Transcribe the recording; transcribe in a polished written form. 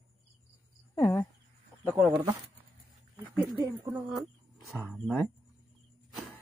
Eh. Dako na kwarta. Pwede ko na nga. Sana eh.